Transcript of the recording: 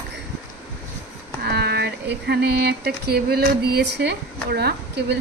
আর এখানে একটা কেবেলও দিয়েছে ওরা, কেবল।